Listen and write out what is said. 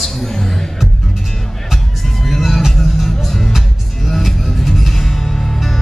Score. It's the thrill of the hunt, it's the love of me.